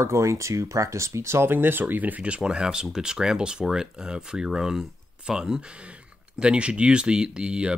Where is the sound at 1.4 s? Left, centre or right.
Right.